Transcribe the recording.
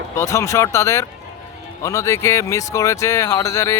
প্রথম শট তাদের, অন্যদিকে মিস করেছে হাটহাজারী।